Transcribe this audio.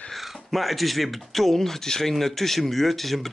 Maar het is weer beton. Het is geen tussenmuur. Het is een